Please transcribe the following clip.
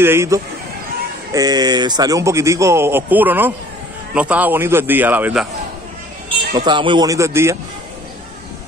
Videíto. Salió un poquitico oscuro, ¿no? No estaba bonito el día, la verdad. No estaba muy bonito el día.